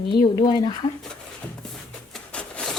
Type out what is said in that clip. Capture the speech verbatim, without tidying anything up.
นี้อยู่ด้วยนะคะ